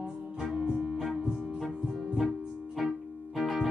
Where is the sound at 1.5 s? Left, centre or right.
Centre.